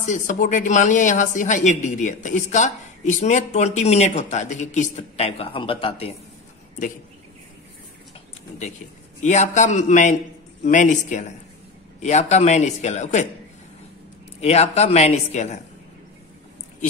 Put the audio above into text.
से सपोर्टेड मान लिया यहाँ से यहाँ 1 डिग्री है, तो इसका इसमें 20 मिनट होता है। देखिए किस टाइप का हम बताते हैं। देखिए ये आपका मेन स्केल है, ये आपका मेन स्केल है। ओके, ये आपका मेन स्केल है।